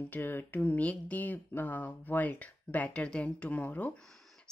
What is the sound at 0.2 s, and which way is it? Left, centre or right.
Speech, left.